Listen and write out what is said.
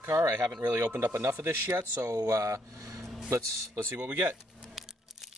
Car. I haven't really opened up enough of this yet, so let's see what we get.